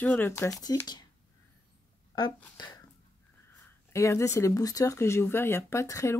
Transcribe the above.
Sur le plastique. Hop. Regardez, c'est les boosters que j'ai ouverts il n'y a pas très longtemps.